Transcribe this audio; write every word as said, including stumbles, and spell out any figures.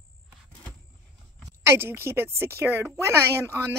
I do keep it secured when I am on the